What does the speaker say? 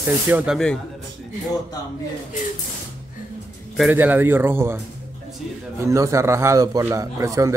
Tensión también. Vos también. Pero es de ladrillo rojo, va. Sí, y no se ha rajado por la presión de